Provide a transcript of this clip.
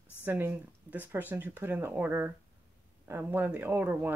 Sending this person who put in the order one of the older ones.